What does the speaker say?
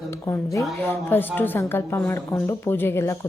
ಕುತ್ಕೊಂಡ್ವಿ. First ಸಂಕಲ್ಪ ಮಾಡಿಕೊಂಡು ಪೂಜೆಗೆಲ್ಲ.